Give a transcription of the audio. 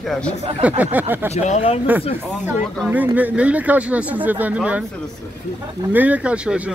Kiralar nasıl? Neyle karşılaştınız efendim yani? Neyle karşılaştınız?